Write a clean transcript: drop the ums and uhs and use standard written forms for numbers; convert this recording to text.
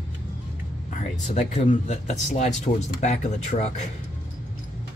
All right, so that slides towards the back of the truck.